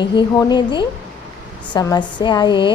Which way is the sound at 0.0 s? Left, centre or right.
Centre.